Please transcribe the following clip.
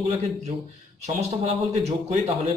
সমস্ত ফলাফলকে যোগ করি, তাহলে।